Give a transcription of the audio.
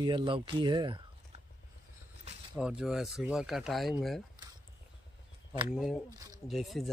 ये लौकी है और जो है सुबह का टाइम है। हमने जैसे।